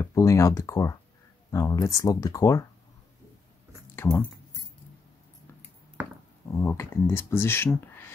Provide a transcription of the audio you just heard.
Pulling out the core. Now let's lock the core. Come on. Lock it in this position.